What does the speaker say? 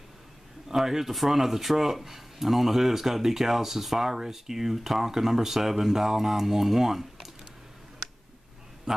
Alright, here's the front of the truck, and on the hood it's got a decal that says Fire Rescue Tonka number 7, dial 911. I